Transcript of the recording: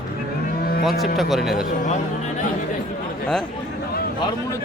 কনসেপ্টটা করেন এদের। হ্যাঁ।